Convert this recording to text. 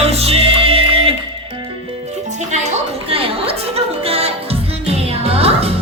씨. 제가요? 뭐가요? 제가 뭐가 이상해요?